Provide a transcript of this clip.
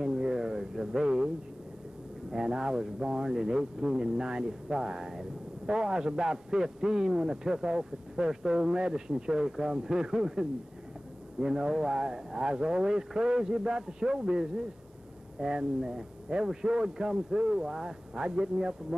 Years of age, and I was born in 1895. Oh, I was about 15 when I took off at the first old medicine show come through, and you know, I was always crazy about the show business, and every show would come through, I'd get me up a